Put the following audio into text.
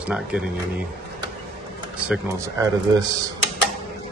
Not getting any signals out of this.